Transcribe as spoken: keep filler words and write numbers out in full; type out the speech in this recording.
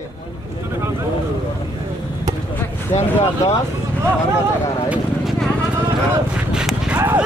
स्याङ्जा दस, पर्वत एघार है।